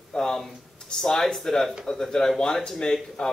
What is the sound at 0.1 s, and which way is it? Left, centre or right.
Speech, centre.